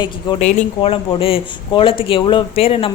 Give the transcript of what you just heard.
ஆக்கிக்கோ, டெய்லியும் கோலம் போடு, கோலத்துக்கு எவ்வளோ பேர் நம்ம.